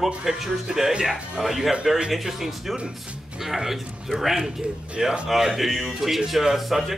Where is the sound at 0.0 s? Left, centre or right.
Centre.